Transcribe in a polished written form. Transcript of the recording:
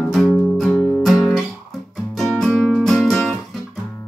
(no speech)